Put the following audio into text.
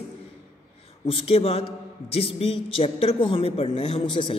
उसके बाद जिस भी चैप्टर को हमें पढ़ना है हम उसे सेलेक्ट।